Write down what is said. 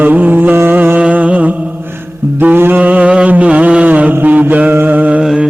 আল্লাহ, দিও না বিদায়।